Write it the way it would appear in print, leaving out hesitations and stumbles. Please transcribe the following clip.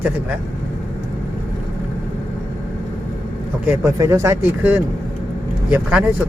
จะถึงแล้ว โอเค เปิดไฟเลี้ยวซ้ายตีขึ้น เหยียบคลัตช์ให้สุด